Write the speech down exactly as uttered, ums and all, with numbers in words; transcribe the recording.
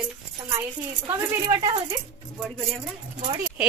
ତ ମାଇଁ ଏଠି କଣ ବିରି ବଟା ହଉଛି? ବଡି କରିବା ପରା। ବଡି।